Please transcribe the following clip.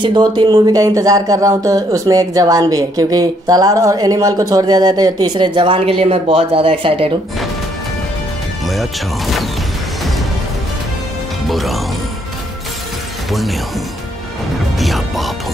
2-3 movie का इंतजार कर रहा हूँ तो उसमें एक जवान भी है, क्योंकि सलार और एनिमल को छोड़ दिया जाए तो तीसरे जवान के लिए मैं बहुत ज़्यादा एक्साइटेड हूँ। मैं अच्छा हूँ, बुरा हूँ, पुण्य हूँ या पाप हूँ।